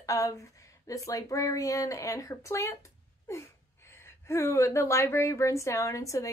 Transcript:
Of this librarian and her plant, who the library burns down, and so they